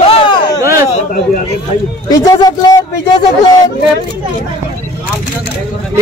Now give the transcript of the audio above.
पीछे से क्लियर, पीछे से क्लियर।